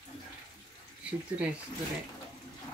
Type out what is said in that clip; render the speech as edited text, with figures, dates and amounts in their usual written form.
失礼失礼。